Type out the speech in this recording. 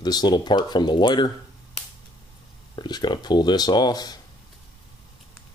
This little part from the lighter. We're just going to pull this off.